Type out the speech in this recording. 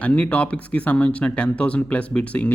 అన్ని టాపిక్స్కి సంబంధించిన 10,000 plus bits.